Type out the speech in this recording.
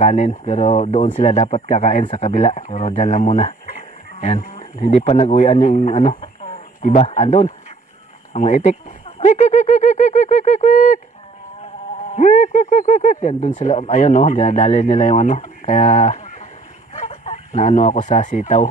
Kanin, pero doon sila dapat kakain sa kabila. Pero dyan lang muna. Ayan. Hindi pa nag-uwian yung ano, iba. Andun. Ang mga itik. Quick, quick, quick, quick, quick, quick, quick, quick, quick, quick. Quick, quick, quick, quick, quick. Yan, doon sila. Ayun, no. Dinadali nila yung ano. Kaya naano ako sa sitaw.